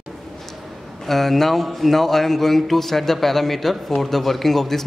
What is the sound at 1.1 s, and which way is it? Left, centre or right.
Speech, centre.